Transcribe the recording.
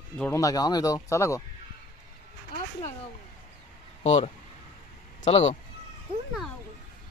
जोड़ो ना क्या आऊंगे तो चलो को। आप लगाओ। और चलो को।